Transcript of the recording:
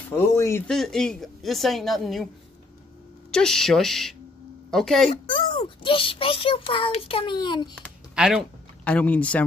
Phooey, this ain't nothing new. Just shush, okay? Ooh, the special power's coming in. I don't mean to sound